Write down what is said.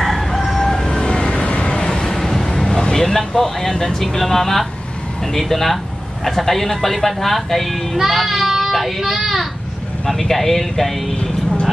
Okay, yun lang po. Ayan, dancing ko lang mama. Nandito na. At sa kayo nagpalipad ha, kay Mami Kael. Mami Kael, kay